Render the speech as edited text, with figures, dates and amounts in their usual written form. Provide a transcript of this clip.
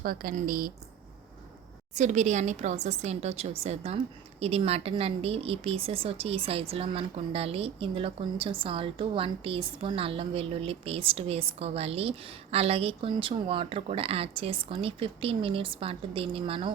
పోకండి. Mixed biryani process ఏంటో చూసేద్దాం. ఇది మటన్ అండి. ఈ పీసెస్ వచ్చి ఈ సైజులో మనకు ఉండాలి. ఇందులో కొంచెం salt, 1 tea spoon అల్లం వెల్లుల్లి పేస్ట్ వేసుకోవాలి. అలాగే కొంచెం వాటర్ కూడా యాడ్ చేసుకొని 15 మినిట్స్ పాటు దీన్ని మనం